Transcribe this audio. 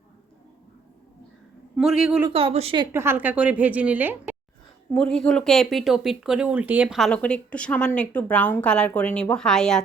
মুরগিগুলোকে অবশ্যই একটু হালকা করে ভেজে নিলে মুরগিগুলোকে এপিট ওপিট করে উল্টিয়ে ভালো করে একটু সামান্য একটু ব্রাউন কালার করে নিব হাই।